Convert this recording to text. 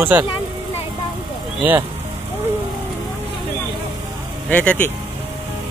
Sir. Iya. Hati-hati.